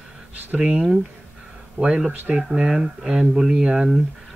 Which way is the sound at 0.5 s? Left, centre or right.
Centre.